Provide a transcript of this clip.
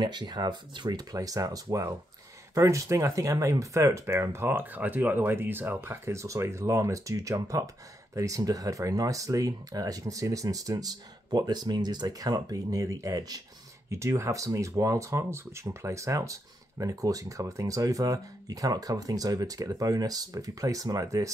Actually have 3 to place out as well. Very interesting. I think I may even prefer it to Barenpark. I do like the way these alpacas, or sorry, these llamas do jump up. They seem to herd very nicely. As you can see in this instance, what this means is they cannot be near the edge. You do have some of these wild tiles which you can place out, and then of course you can cover things over. You cannot cover things over to get the bonus, but if you place something like this,